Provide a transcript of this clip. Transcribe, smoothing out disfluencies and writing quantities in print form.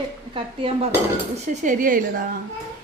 Cut ചെയ്യാൻ പറഞ്ഞു, പക്ഷെ ശരിയായില്ലടാ.